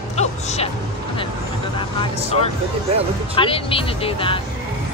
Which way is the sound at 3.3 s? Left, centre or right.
Centre.